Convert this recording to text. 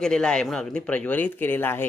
केलेला आहे, म्हणून अग्नी प्रज्वलित केलेला आहे.